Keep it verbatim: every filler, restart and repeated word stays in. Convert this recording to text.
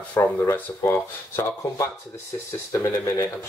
from the reservoir. So I'll come back to the system in a minute. I'm